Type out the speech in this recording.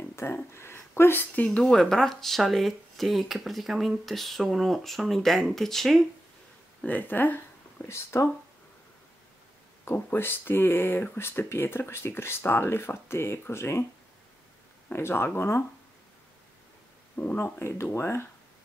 Questi due braccialetti che praticamente sono identici, vedete? Questo con queste pietre, questi cristalli fatti così, esagono, 1 e 2.